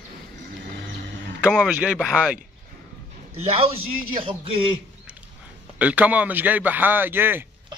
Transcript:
الكاميرا مش جايبه حاجة. اللي عاوز يجي يحجه. الكاميرا مش جايبه حاجة.